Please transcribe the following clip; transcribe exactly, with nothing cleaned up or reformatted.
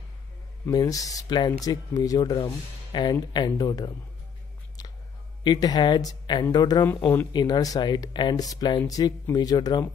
means splanchnic mesoderm and endoderm. It has endoderm on inner side and splanchnic mesoderm.